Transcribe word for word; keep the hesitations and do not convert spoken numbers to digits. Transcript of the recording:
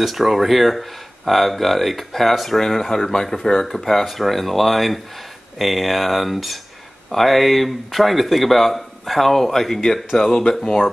Resistor over here. I've got a capacitor in it, one hundred microfarad capacitor in the line, and I'm trying to think about how I can get a little bit more.